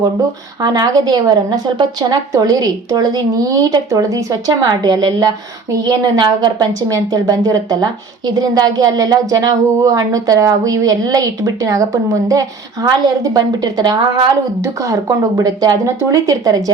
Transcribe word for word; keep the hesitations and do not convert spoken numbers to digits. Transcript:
ತಗೊಂಡು ಆ ನಾಗದೇವರನ್ನು ಸ್ವಲ್ಪ ಚೆನ್ನಾಗಿ ತೊಳೀರಿ. ತೊಳೆದು ನೀಟಾಗಿ ತೊಳೆದು ಸ್ವಚ್ಛ ಮಾಡಿರಿ. ಅಲ್ಲೆಲ್ಲ ಈಗೇನು ನಾಗರ ಪಂಚಮಿ ಅಂತೇಳಿ ಬಂದಿರುತ್ತಲ್ಲ, ಇದರಿಂದಾಗಿ ಅಲ್ಲೆಲ್ಲ ಜನ ಹೂವು ಹಣ್ಣು ಥರ ಅವು ಇವು ಎಲ್ಲ ಇಟ್ಬಿಟ್ಟು ನಾಗಪ್ಪನ ಮುಂದೆ ಹಾಲು ಎರೆದು ಬಂದುಬಿಟ್ಟಿರ್ತಾರೆ. ಆ ಹಾಲು ಉದ್ದಕ್ಕೆ ಹರ್ಕೊಂಡು ಹೋಗ್ಬಿಡುತ್ತೆ, ಅದನ್ನು ತುಳಿತಿರ್ತಾರೆ ಜನ.